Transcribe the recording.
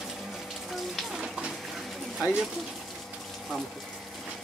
Hi చెప్పు మామకి.